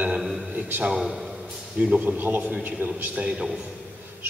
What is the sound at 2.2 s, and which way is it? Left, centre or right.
Speech, right.